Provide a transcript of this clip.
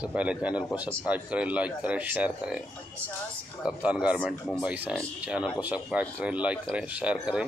से पहले चैनल को सब्सक्राइब करें, लाइक करें, शेयर करें। कप्तान गारमेंट मुंबई से चैनल को सब्सक्राइब करें, लाइक करें, शेयर करें।